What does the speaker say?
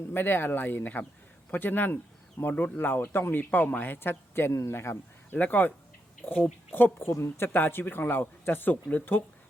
ไม่ได้อะไรนะครับ เพราะฉะนั้นมนุษย์เราต้องมีเป้าหมายให้ชัดเจนนะครับ แล้วก็ ควบคุมชะตาชีวิตของเราจะสุขหรือทุกข์